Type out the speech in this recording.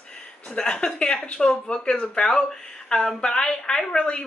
to the actual book is about. But I really,